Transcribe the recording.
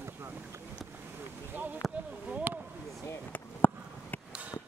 Salvo pelos ombros.